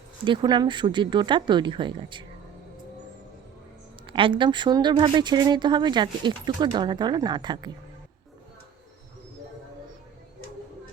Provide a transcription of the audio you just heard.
দেখুন আমার সুজির ডোটা তৈরি হয়ে গেছে। একদম সুন্দরভাবে ছেড়ে নিতে হবে যাতে একটুকু দলা দলা না থাকে।